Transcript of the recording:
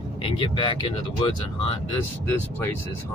and get back into the woods and hunt. This place is